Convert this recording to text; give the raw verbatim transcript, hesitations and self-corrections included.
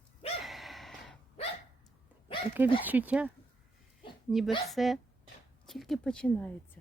Таке відчуття, ніби все тільки починається.